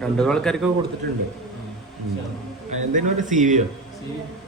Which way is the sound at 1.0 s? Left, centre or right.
Right.